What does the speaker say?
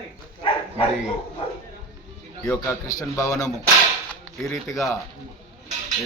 మరి ఈ యొక్క క్రిస్టియన్ భవనము ఈ రీతిగా.